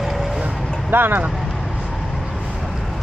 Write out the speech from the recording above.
না না না।